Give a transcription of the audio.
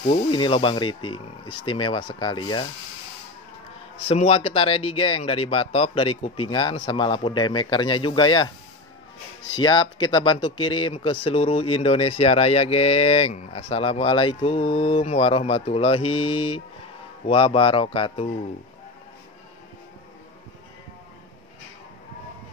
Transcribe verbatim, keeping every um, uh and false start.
Uh, ini lubang riting, istimewa sekali ya. Semua kita ready geng, dari batok, dari kupingan, sama lampu daymakernya juga ya. Siap kita bantu kirim ke seluruh Indonesia Raya geng. Assalamualaikum warahmatullahi wabarakatuh.